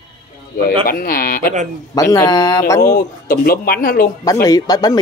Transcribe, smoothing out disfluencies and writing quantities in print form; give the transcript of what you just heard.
Rồi bánh tùm lum bánh hết luôn. Bánh mì.